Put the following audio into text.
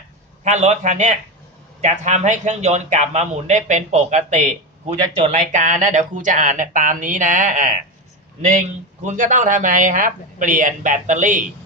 ถ้ารถคันเนี้ย จะทำให้เครื่องยนต์กลับมาหมุนได้เป็นปกติครูจะจดรายการนะ เดี๋ยวครูจะอ่านตามนี้นะ หนึ่งคุณก็ต้องทำไมครับ เปลี่ยนแบตเตอรี่